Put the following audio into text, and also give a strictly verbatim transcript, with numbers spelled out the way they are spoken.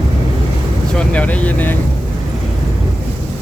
ชนเดี๋ยวได้ยินเอง